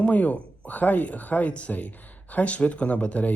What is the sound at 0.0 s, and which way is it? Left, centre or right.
A man's voice, left.